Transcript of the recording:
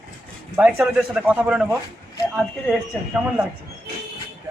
Bike চালকদের সাথে কথা বলে নেবো। আজকে যে এসছেন, কেমন লাগছে?